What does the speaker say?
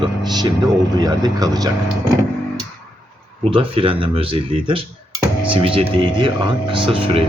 Şimdi olduğu yerde kalacak. Bu da frenleme özelliğidir. Switch'e değdiği an kısa süreli.